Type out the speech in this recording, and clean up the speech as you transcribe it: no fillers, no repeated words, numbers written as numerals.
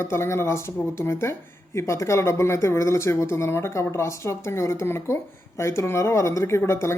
తెలంగాణ రాష్ట్ర ప్రభుత్వం అయితే ఈ పథకాల డబ్బులను అయితే విడుదల చేయబోతుంది అనమాట. కాబట్టి రాష్ట్ర వ్యాప్తంగా ఎవరైతే మనకు రైతులు ఉన్నారో వారందరికీ కూడా తెలంగాణ.